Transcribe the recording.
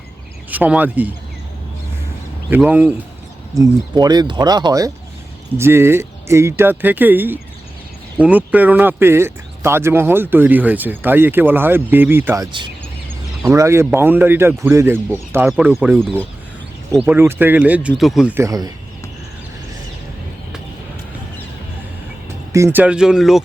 সমাধি, এবং পরে ধরা হয় যে এইটা থেকেই অনুপ্রেরণা পেয়ে তাজমহল তৈরি হয়েছে, তাই একে বলা হয় বেবি তাজ। আমরা আগে বাউন্ডারিটা ঘুরে দেখব, তারপরে উপরে উঠব। ওপরে উঠতে গেলে জুতো খুলতে হবে। তিন চারজন লোক।